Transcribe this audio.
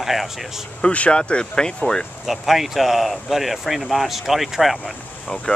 House, yes. Who shot the paint for you? The paint, buddy, a friend of mine, Scotty Troutman. Okay.